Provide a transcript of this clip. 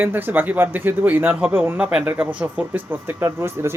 থাকছে, বাকি পার্ট দেখিয়ে দেবো। ইনার হবে ওড়না, প্যান্টের কাপড় সহ 4 পিস প্রত্যেকটা ড্রেস। এটা হচ্ছে।